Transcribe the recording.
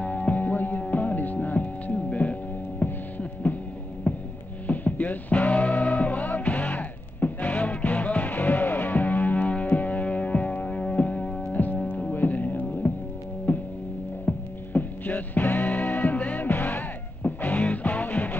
Well, your body's not too bad. You're so uptight, now don't give up, girl. That's not the way to handle it. Just stand and fight and use all your